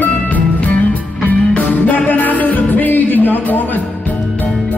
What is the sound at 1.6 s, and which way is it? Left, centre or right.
Music, left.